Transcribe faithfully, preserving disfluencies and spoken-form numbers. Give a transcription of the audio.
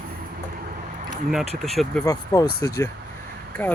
Inaczej to się odbywa w Polsce, gdzie